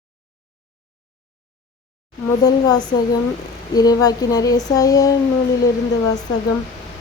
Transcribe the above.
முதல் வாசகம் இறைவாக்கினர் எசாயா நூலிலிருந்து வாசகம்.